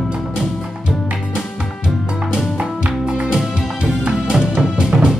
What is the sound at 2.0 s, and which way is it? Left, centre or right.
Music, centre.